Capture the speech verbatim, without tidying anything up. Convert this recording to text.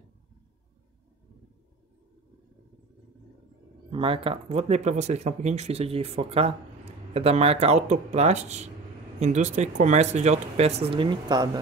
Marca, vou ler pra vocês que tá um pouquinho difícil de focar. É da marca Autoplast, Indústria e Comércio de Autopeças Limitada.